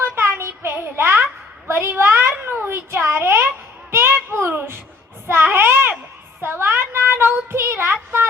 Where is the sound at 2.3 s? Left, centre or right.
Right.